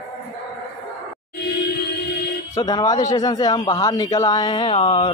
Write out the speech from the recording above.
सो Dhanbad station से हम बाहर निकल आए हैं और।